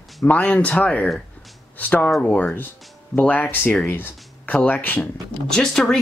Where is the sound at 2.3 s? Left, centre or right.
Centre.